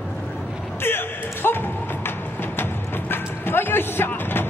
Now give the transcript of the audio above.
はっ。あ、よいしょ。